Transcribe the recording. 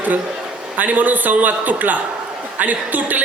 आणि म्हणून संवाद तुटला आणि तुटले.